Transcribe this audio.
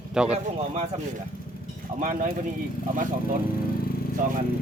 เจ้าก็ แล้วผมเอามาซ้ำนี่ล่ะ เอามาน้อยกว่านี้อีก เอามาสองต้น สองอัน